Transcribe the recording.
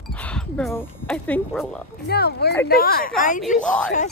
Bro, I think we're lost. No, we're not. I think she got me lost.